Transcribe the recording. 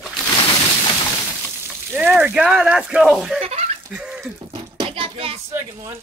Dear God, that's cold. I got that. The second one.